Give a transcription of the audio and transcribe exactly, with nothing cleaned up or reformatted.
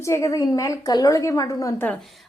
ಆಗ್ಯದ, ಇನ್ಮೇಲೆ ಕಲ್ಲೊಳಗೆ ಮಾಡೋಣ ಅಂತ.